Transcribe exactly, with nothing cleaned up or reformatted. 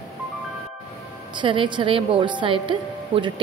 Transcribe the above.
ചെറിയ ചെറിയ ബോൾസായിട്ട് ഉരുട്ടി.